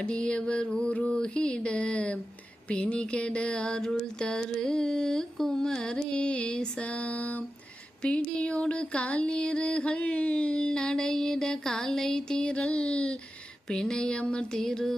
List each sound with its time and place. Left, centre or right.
0.0 s music: centre
4.4 s carnatic music: centre
8.0 s music: left
13.7 s carnatic music: centre